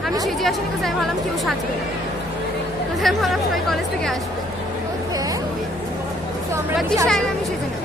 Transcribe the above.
আমি সেজে আসিনি, because আমি ভাবলাম কেউ সাজবে না, আমি ভাবলাম সবাই কলেজ থেকে আসবে। ওকে, তো আমরা বাট দিশা আমি সেজে নেব।